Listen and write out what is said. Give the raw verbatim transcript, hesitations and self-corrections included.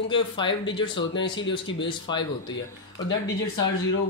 क्योंकि five digits होते हैं इसीलिए उसकी बेस फाइव होती है और that digits are zero.